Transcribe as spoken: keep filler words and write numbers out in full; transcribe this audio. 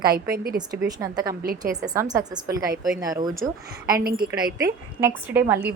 అయిపోయింది డిస్ట్రిబ్యూషన్ అంతా కంప్లీట్ చేసేసాం, సక్సెస్ఫుల్గా అయిపోయింది ఆ రోజు. అండ్ ఇంక ఇక్కడైతే నెక్స్ట్ డే మళ్ళీ.